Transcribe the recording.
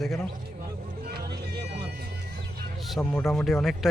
দেখে নাও, সব মোটামুটি অনেকটা।